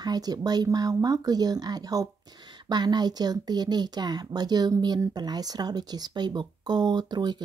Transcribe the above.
ហែលជា3ម៉ោងមកគឺយើងអាចហូបបានហើយជើងទានេះចា។ បើយើងមានបន្លែស្រស់ដូចជាស្ពៃបូកគោត្រួយ។